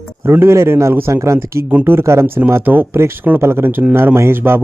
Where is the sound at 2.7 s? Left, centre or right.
Right.